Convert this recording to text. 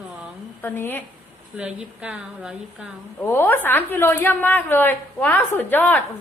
2 ตอนนี้ เหลือ29 129 โอ้3 กิโลเยี่ยมมากเลย ว้าวสุดยอด